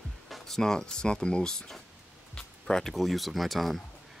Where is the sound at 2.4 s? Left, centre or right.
Centre.